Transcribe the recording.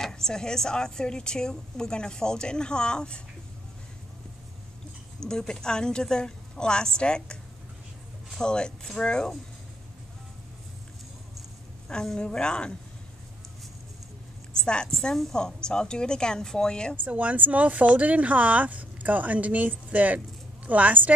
So here's our 32. We're going to fold it in half, loop it under the elastic, pull it through, and move it on. It's that simple. So I'll do it again for you. So once more, fold it in half, go underneath the elastic.